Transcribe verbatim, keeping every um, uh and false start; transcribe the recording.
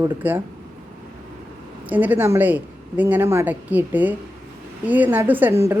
കൊടുക്കുക. എന്നിട്ട് നമ്മളേ ഇതിങ്ങനെ മടക്കിയിട്ട് ഈ നടു സെൻറ്റർ.